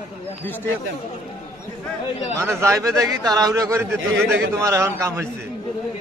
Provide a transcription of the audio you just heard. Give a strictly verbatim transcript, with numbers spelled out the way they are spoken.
বিশ টাকা। মানে যাইবে দেখি তাড়াহুড়ো করে দিতেছে, দেখি তোমার এখন কাম হয়েছে।